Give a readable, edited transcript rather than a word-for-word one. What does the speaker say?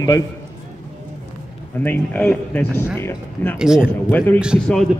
And they know there's a seal in that water, whether he's beside the